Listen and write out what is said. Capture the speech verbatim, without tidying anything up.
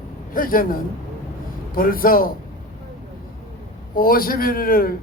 회개는 벌써 오십일 일을.